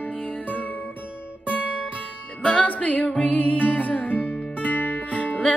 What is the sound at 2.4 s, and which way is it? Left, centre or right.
Music, left.